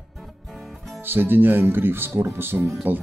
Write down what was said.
Соединяем гриф с корпусом.